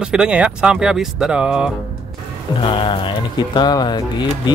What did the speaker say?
Terus videonya ya sampai habis. Dadah. Nah, ini kita lagi di